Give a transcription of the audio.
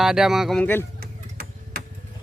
Ada mga kamungkil.